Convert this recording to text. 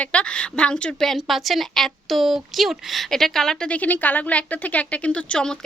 একটা ভাঙচুর প্যান্ট পাচ্ছেন, এত কিউট। এটা কালারটা দেখে নিন, কালারগুলো একটা থেকে একটা কিন্তু চমৎকার।